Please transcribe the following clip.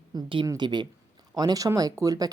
ডিম দিবে। অনেক সময় কোয়েল পাখি।